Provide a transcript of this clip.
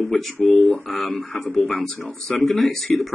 which will have a ball bouncing off. So I'm going to execute the